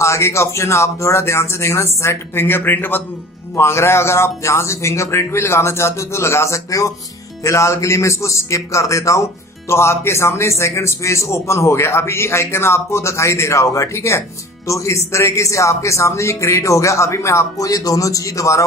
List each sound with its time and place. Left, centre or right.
0.0 s a man's voice: left